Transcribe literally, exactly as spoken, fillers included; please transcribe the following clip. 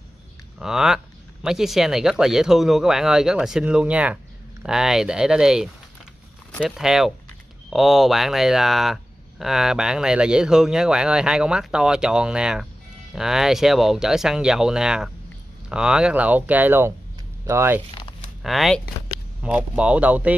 Đó, mấy chiếc xe này rất là dễ thương luôn các bạn ơi, rất là xinh luôn nha. Đây, để đó đi. Tiếp theo, ô bạn này là à, bạn này là dễ thương nha các bạn ơi, hai con mắt to tròn nè. Đây, xe bồn chở xăng dầu nè. Đó, rất là ok luôn. Rồi, đấy, một bộ đầu tiên.